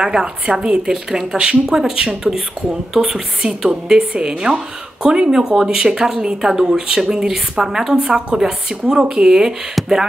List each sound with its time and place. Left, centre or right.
0.0 s speech: centre
2.9 s speech: centre